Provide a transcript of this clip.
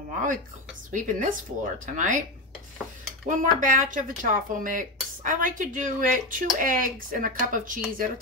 I'm always sweeping this floor tonight. One more batch of the chaffle mix. I like to do it 2 eggs and a cup of cheese at a